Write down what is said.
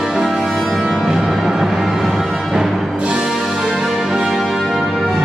(no speech)